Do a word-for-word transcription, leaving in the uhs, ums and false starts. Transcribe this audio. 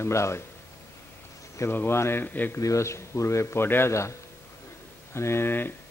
સંભળાવે છે કે ભગવાને એક દિવસ પૂર્વે પોઢ્યા હતા અને.